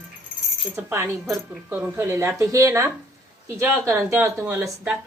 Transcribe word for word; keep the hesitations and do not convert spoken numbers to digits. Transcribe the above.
त्याचं पाणी भरपूर करून ठेवलेलं आहे. आता हे ना की जेव्हा करा तेव्हा तुम्हाला दाख.